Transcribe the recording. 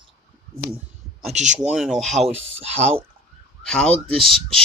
I just want to know how this.